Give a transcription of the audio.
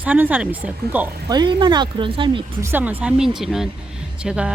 사는 사람이 있어요. 그러니까 얼마나 그런 삶이 불쌍한 삶인지는 제가.